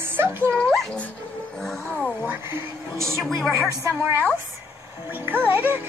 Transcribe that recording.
Soaking wet. Oh, should we rehearse somewhere else? We could.